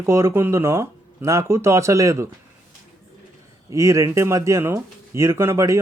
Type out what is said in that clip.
కోరుకుందునో నాకు తోచలేదు. ఈ రెంటి మధ్యను ఇరుకునబడి.